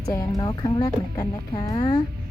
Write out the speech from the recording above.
แจงเนาะครั้งแรกเหมือนกันนะคะ